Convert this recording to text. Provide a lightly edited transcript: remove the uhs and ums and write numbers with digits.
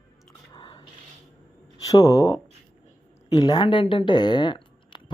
so ఈ land ఏంటంటే